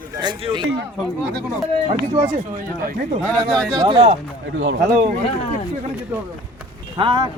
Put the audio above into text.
আর কিছু আছে? নেই তো? হ্যালো। হ্যাঁ।